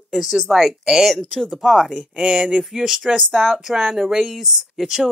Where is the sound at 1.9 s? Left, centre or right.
Centre.